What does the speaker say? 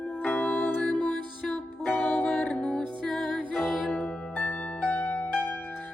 Молимо, щоб повернувся він.